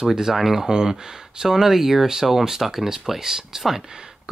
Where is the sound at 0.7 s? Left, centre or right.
Right.